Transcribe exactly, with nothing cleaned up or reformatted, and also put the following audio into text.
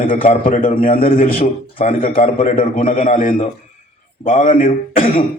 స్థానిక కార్పొరేటర్ మీ అందరికీ తెలుసు, స్థానిక కార్పొరేటర్ గుణగణాలు ఏందో బాగా నిర్.